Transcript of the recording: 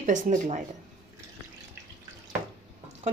பிசைந்துக்கலாம். இதை.